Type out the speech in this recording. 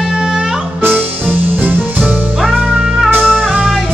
Bye.